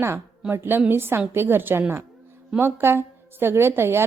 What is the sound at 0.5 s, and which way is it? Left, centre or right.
A woman's voice, right.